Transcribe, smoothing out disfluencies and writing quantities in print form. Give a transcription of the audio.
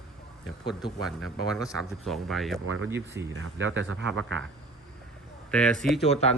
จะพ่นทุกวันนะครับบางวันก็ 32 ใบครับบางวันก็ 24 นะครับ แล้วแต่สภาพอากาศ แต่สีโจตัน